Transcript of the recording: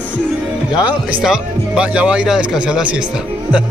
Ya va a ir a descansar la siesta.